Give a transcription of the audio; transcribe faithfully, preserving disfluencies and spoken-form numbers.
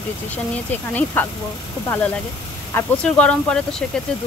Decision নিয়েছি এখানেই থাকবো, খুব ভালো লাগে। আর প্রচুর গরম পড়ে, তো সেক্ষেত্রে।